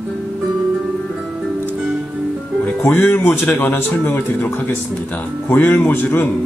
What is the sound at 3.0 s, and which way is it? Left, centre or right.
Speech, left.